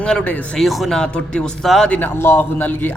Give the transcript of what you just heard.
ഞങ്ങളുടെ ശൈഖുന തൊട്ടി ഉസ്താദിന് അള്ളാഹു നൽകി.